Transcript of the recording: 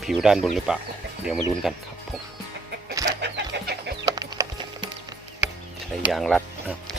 ผิวด้านบนหรือเปล่า เดี๋ยวมาลุ้นกันครับผม ใช้ยางรัดนะครับ